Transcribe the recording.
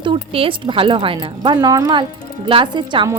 Test ভালো হয় না, বা নর্মাল গ্লাসের চামচ।